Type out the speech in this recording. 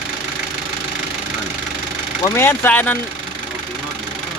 บ่แม่นสายนั้น